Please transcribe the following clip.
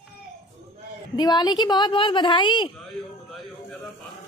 दिवाली की बहुत बहुत बधाई।